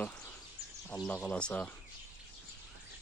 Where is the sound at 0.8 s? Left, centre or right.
Centre.